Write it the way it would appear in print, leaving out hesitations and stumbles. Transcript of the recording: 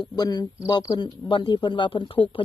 บ่อนที่เพิ่นว่าเพิ่นทุกข์เพิ่น